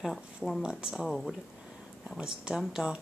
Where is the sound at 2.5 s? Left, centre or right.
Centre.